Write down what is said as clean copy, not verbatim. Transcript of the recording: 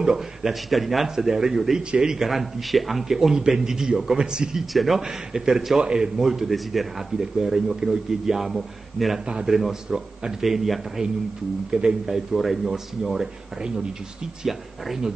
La cittadinanza del regno dei cieli garantisce anche ogni ben di Dio, come si dice, no? E perciò è molto desiderabile quel regno che noi chiediamo nella Padre nostro, adveniat regnum tuum, che venga il tuo regno, Signore, regno di giustizia, regno